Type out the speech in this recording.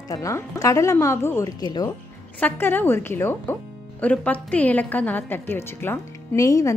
கடலை மாவு 1 கிலோ, சர்க்கரை 1 கிலோ, ஒரு 10 ஏலக்காய் நல்லா தட்டி வச்சுக்கலாம். நெய்.